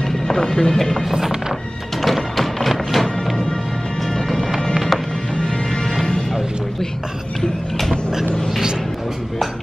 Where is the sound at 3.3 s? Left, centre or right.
Centre.